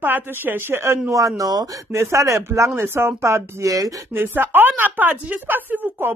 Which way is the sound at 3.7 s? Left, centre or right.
Right.